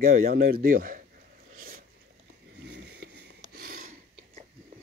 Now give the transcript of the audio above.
Go. Y'all know the deal.